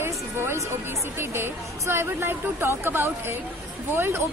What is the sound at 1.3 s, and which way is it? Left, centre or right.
A woman's voice, right.